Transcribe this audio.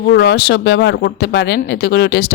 রসও ব্যবহার করতে পারেন, এতে করে টেস্টটা।